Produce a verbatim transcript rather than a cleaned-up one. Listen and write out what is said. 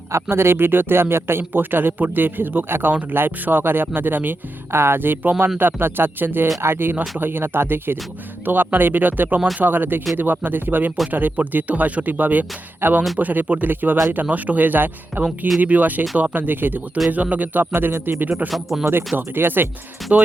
আপনাদের এই ভিডিওতে আমি একটা ইম্পোস্টার রিপোর্ট দিয়ে Facebook account live সহকারে আপনাদের আমি যে প্রমাণটা আপনার চাচ্ছেন যে আইডি নষ্ট হয় কিনা তা দেখিয়ে দেবো। তো আপনার এই ভিডিওতে প্রমাণ সহকারে দেখিয়ে দেবো আপনাদের কীভাবে ইম্পোস্টার রিপোর্ট দিতে হয় সঠিকভাবে এবং ইম্পোস্টার রিপোর্ট দিলে কীভাবে আইডিটা নষ্ট হয়ে যায় এবং কী রিভিউ আসে, তো আপনাদের দেখিয়ে দেবো। তো এর জন্য কিন্তু আপনাদের কিন্তু এই ভিডিওটা সম্পূর্ণ দেখতে হবে, ঠিক আছে? তো।